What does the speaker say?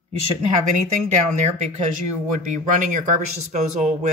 You shouldn't have anything down there because you would be running your garbage disposal